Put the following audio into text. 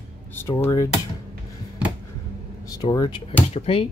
Storage, storage, extra paint.